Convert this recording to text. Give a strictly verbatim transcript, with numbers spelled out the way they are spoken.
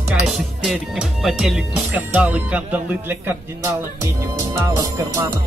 Истерика, по телеку скандалы, кандалы для кардинала, минимум нала в карманах.